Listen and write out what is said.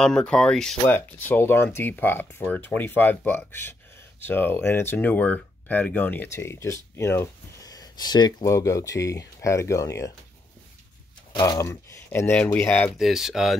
Mercari Slept. It's sold on Depop for 25 bucks. So, and it's a newer Patagonia tee. Just, you know, sick logo tee, Patagonia. And then we have this